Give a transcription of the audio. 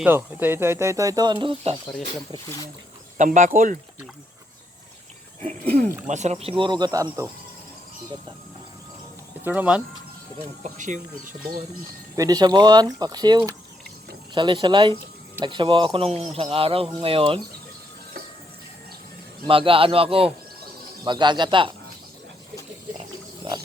Ito. Ano to? Parehas lang presyo niya. Tambakol. Masarap siguro gataan to. Ang gata. Ito naman, Pero ang paksiw, pwede sa bawan. Pwede sabawan, paksiw, salay-salay. Nagsabaw ako nung isang araw ngayon. Mag-ano ako, magagata.